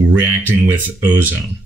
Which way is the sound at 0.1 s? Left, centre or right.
Right.